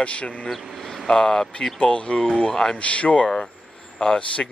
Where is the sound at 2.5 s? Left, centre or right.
Left.